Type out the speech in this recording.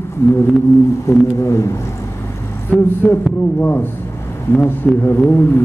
нерівним помирають. Це все про вас, наші герої.